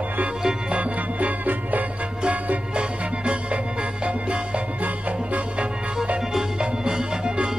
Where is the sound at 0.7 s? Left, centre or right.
Right.